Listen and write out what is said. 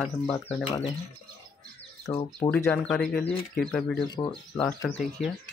आज हम बात करने वाले हैं। तो पूरी जानकारी के लिए कृपया वीडियो को लास्ट तक देखिए।